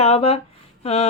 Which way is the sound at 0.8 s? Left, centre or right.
Left.